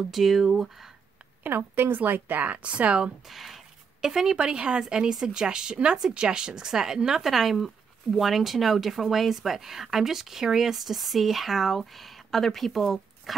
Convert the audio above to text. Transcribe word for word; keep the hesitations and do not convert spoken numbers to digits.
Do, you know, things like that. So if anybody has any suggestions, not suggestions, 'cause I, not that I'm wanting to know different ways, but I'm just curious to see how other people cut.